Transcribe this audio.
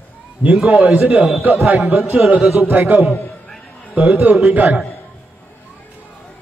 Những cơ hội dứt điểm cận thành vẫn chưa được tận dụng thành công tới từ Minh Cảnh.